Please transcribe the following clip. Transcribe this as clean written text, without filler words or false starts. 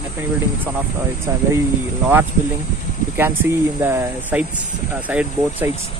Narpani building, it's a very large building. You can see in the sides, both sides.